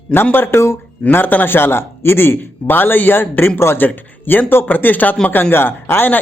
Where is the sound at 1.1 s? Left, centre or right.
Left.